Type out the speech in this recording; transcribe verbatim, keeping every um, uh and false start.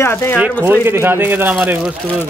आते हैं यार, खोल के दिखा देंगे जरा हमारे व्यूअर्स को।